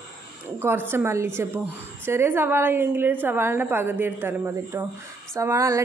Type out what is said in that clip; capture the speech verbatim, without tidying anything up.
കുറച്ച് മല്ലിച്ചപ്പും. ചെറിയ സവാള ഇല്ലെങ്കിൽ സവാളന്റെ പകുതി എടുത്താലും മതി കേട്ടോ. സവാള നല്ല.